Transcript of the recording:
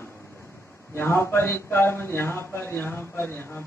यहाँ पर एक कार्बन, यहाँ पर, यहाँ पर, यहाँ।